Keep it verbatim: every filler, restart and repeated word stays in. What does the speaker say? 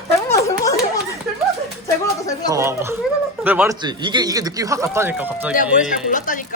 잘 골랐다, 잘 골랐다, 잘 골랐다, 잘 골랐다, 잘 골랐다. 봐봐, 봐봐. 내가 말했지. 이게 이게 느낌이 확 갔다니까 갑자기. 내가 뭘 잘 골랐다니까.